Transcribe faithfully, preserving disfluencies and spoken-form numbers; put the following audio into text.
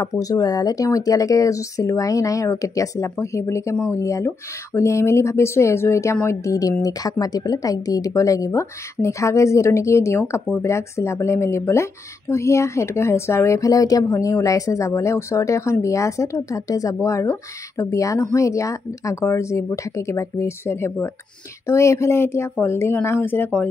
কাপোৰযোৰ ওলালে। তেওঁ এতিয়ালৈকে এযোৰ চিলোৱাই নাই আৰু কেতিয়া চিলাব, সেই বুলিকে মই উলিয়ালোঁ। উলিয়াই মেলি ভাবিছোঁ এযোৰ এতিয়া মই দি দিম, নিশাক মাতি পেলাই তাইক দি দিব লাগিব। নিশাকে যিহেতু নেকি দিওঁ কাপোৰবিলাক চিলাবলৈ মেলিবলৈ, তো সেয়া সেইটোকে ভাবিছোঁ। আৰু এইফালে এতিয়া ভনী ওলাইছে যাবলৈ, ওচৰতে এখন বিয়া আছে, তো তাতে যাব আৰু। তো বিয়া নহয় এতিয়া, আগৰ যিবোৰ থাকে কিবা কিবি ৰিচুৱেল সেইবোৰত। তো এইফালে এতিয়া কলডিল অনা হৈছিলে, কল।